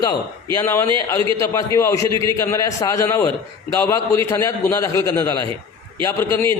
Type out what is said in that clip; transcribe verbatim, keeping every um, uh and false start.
गाव या नावाने आरोग्य तपासणी व औषध विक्री करणाऱ्या सहा जणांवर गावभाग पोलीस ठाण्यात गुन्हा दाखल करण्यात आला आहे. या प्रकरणी.